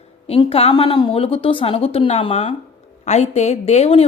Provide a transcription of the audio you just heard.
ఇంకా మనం మూలుగుతూ సనుగుతున్నామా? అయితే దేవుని